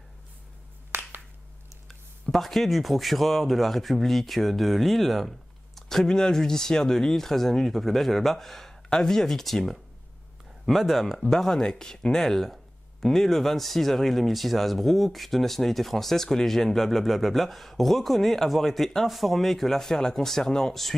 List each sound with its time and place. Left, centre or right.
0.9 s finger snapping: right
2.3 s speech: centre